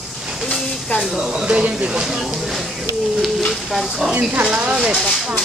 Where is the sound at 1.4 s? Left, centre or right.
Right.